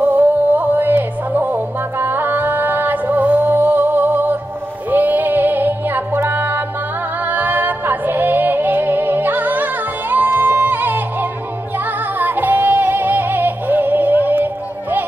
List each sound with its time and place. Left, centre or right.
0.0 s music: right
12.2 s yodeling: right